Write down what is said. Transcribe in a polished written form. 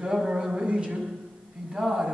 Governor over Egypt, he died.